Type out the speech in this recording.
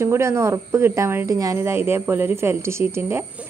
കൂടി ഒന്ന് ഉറപ്പ് കിട്ടാൻ വേണ്ടിയിട്ട് ഞാനിതാ ഇതേപോലെ ഒരു ഫെൽറ്റ് ഷീറ്റിന്റെ